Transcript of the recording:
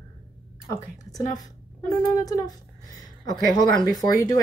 Okay, that's enough. No, no, no, that's enough. Okay, hold on. Before you do